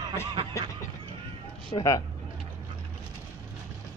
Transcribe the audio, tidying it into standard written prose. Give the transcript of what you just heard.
Sha.